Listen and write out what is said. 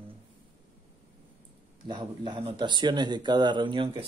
Las anotaciones de cada reunión que